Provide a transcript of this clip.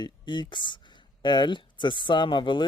XL. Це сама велика.